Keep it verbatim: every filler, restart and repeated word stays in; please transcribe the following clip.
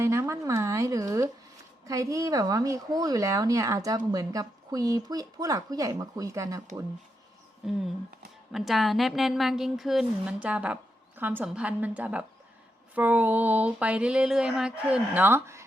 นะมั่นหมายหรือ ใครที่แบบว่ามีคู่อยู่แล้วเนี่ย อาจจะเหมือนกับคุยผู้ผู้หลักผู้ใหญ่มาคุยกันนะคุณ อืม มันจะแนบแน่นมากยิ่งขึ้น มันจะแบบความสัมพันธ์มันจะแบบ flow ไปได้เรื่อยๆ มากขึ้นเนาะ